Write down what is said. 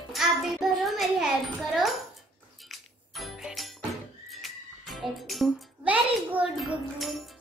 आप भी भरो, मेरी हेल्प करो। Very good Gugu.